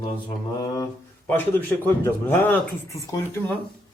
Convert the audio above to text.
Ondan sonra başka da bir şey koymayacağız buraya. Ha, tuz koyduk değil mi lan?